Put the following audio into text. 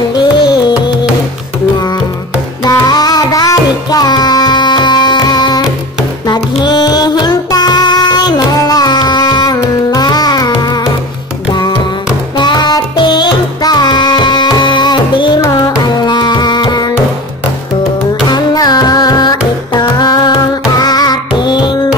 Muli na babalik ka. Maghihintay na lang na darating pa. Di mo alam kung ano itong aking.